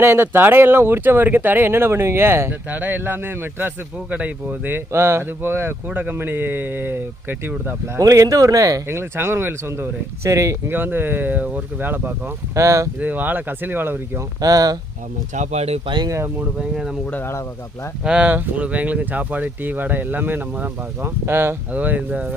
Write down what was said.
இந்த தடையெல்லாம் உரிச்ச மாதிரி இருக்கு, தடை என்னென்ன பண்ணுவீங்க? இந்த தடை எல்லாமே மெட்ராஸ் பூக்கடை போகுது. அது போக கூட கம்பெனி கட்டி விடுதாப்புல. உங்களுக்கு எந்த ஊருண்ணே? எங்களுக்கு சங்கரன்கோயில் சொந்த ஊர். சரி. இங்கே வந்து ஒருக்கு வேலை பார்க்கும். இது வாழை கசலி வாழை உரிக்கும். ஆமாம், சாப்பாடு பையங்க 3 பையங்க நம்ம கூட வேலை பார்க்காப்புல. 3 பையங்களுக்கும் சாப்பாடு, டீ, வடை எல்லாமே நம்ம தான் பார்க்கோம். அதுபோக இந்த